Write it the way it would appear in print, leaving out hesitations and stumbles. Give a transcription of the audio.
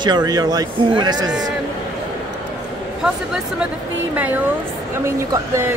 You're like, ooh, this is... Possibly some of the females. I mean, you've got the